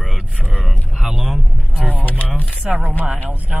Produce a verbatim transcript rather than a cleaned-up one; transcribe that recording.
Road for how long? Three or four miles? Several miles down.